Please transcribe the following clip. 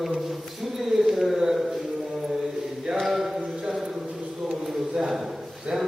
Всюди я дуже часто використовую землю. Землю.